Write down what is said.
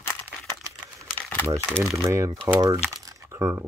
The most in-demand card currently.